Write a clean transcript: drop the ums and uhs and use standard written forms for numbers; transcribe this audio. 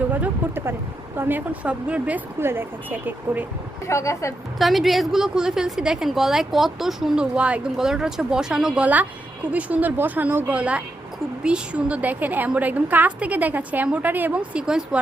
যোগাযোগ করতে পারেন। তো আমি এখন সবগুলো ড্রেস খুলে দেখাচ্ছি এক এক করে। তো আমি ড্রেসগুলো খুলে ফেলছি। দেখেন গলায় কত সুন্দর, ওয়া একদম গলাটা হচ্ছে বসানো গলা, খুবই সুন্দর বসানো গলা, খুবই সুন্দর। দেখেন এমব্রয়ডারি একদম কাছ থেকে দেখাচ্ছে, এমব্রয়ডারি এবং সিকোয়েন্স।